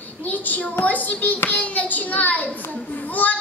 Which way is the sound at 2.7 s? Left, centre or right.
Left.